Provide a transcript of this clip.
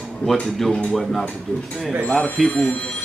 What to do and what not to do. A lot of people